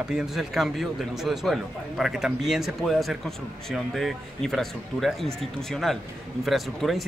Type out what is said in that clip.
Pidiendo es el cambio del uso de suelo para que también se pueda hacer construcción de infraestructura institucional. Infraestructura